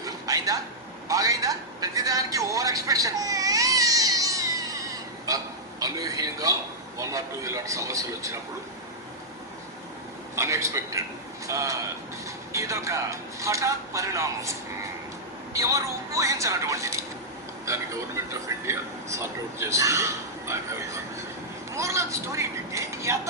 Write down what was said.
అయిందా? బాగైందా? ప్రతిదానికి over expression. అనూహ్యంగా one or two ఇలాంటి సమస్యలు వచ్చినప్పుడు, అన్ఎక్స్పెక్టెడ్. ఇదొక హఠాత్ పరిణామం, ఎవరు ఊహించనటువంటిది. దాన్ని Government of India sort out చేస్తుంది. I have Moral of story ఏంటంటే ఈ.